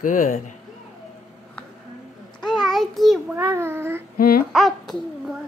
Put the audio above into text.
Good. I keep.